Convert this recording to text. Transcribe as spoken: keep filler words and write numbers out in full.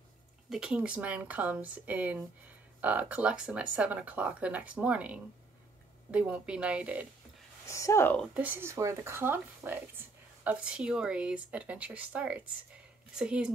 The king's man comes in, uh, collects them at seven o'clock the next morning, they won't be knighted. So this is where the conflict of Tiori's adventure starts. So he's